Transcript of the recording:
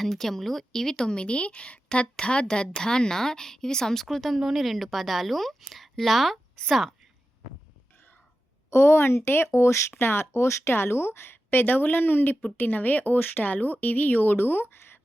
అంత్యములు. ఇవి 9. తత్థ దద్ధ న ఇవి సంస్కృతంలోని 2 పదాలు. లా స. ఓ అంటే ఓష్ట్యాలు. పెదవుల నుండి పుట్టినవే ఓష్ట్యాలు. ఇవి 7.